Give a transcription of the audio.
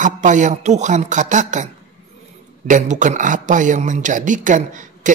Apa yang Tuhan katakan dan bukan apa yang menjadikan.